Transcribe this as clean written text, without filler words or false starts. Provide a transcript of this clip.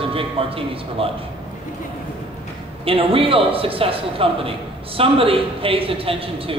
and drink martinis for lunch. In a real successful company, somebody pays attention to